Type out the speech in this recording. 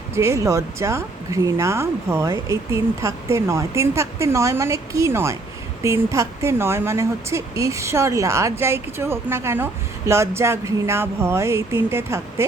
যে লজ্জা, ঘৃণা, ভয় এই তিন থাকতে নয়। তিন থাকতে নয় মানে কি নয়? তিন থাকতে নয় মানে হচ্ছে ঈশ্বর, আর যাই কিছু হোক না কেন, লজ্জা, ঘৃণা, ভয় এই তিনটে থাকতে।